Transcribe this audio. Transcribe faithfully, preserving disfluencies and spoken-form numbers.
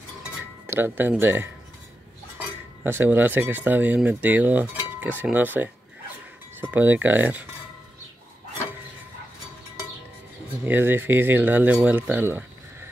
Traten de asegurarse que está bien metido, porque si no se, se puede caer. Y es difícil darle vuelta a la,